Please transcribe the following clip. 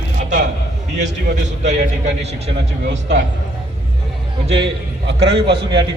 आता PhDमध्ये सुद्धा या ठिकाणी शिक्षणाची व्यवस्था आहे. म्हणजे 11वीपासून या ठिकाणी.